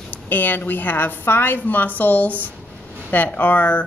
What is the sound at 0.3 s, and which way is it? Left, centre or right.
Speech, left.